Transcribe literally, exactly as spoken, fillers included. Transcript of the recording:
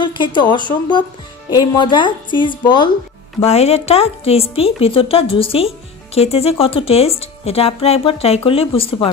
খেতে অসম্ভব এই মজা চিজ বল। বাইরেটা ক্রিস্পি, ভিতরটা জুসি, খেতে যে কত টেস্ট এটা আপনারা একবার ট্রাই করলে বুঝতে পারবেন।